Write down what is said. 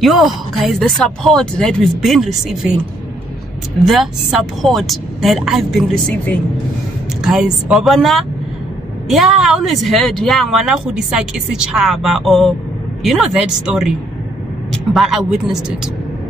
Yo, guys, the support that we've been receiving, the support that I've been receiving, guys, wabona, yeah, I always heard, yeah, ngwana godisa ke setšhaba, or you know that story, but I witnessed it.